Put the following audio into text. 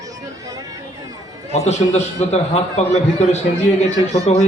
কত সুন্দর সুন্দর তার হাত পাগুলো ভিতরে সেঁধিয়ে গেছে, ছোট হয়ে।